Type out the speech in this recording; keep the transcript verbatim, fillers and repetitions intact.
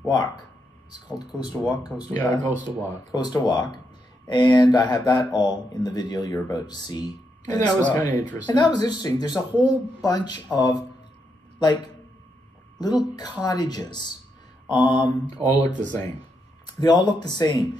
Walk. It's called Coastal Walk, Coastal Walk. Yeah, Coastal Walk. Coastal Walk. And I have that all in the video you're about to see. And that was well. kind of interesting. And that was interesting. There's a whole bunch of like little cottages. Um, All look the same. They all look the same.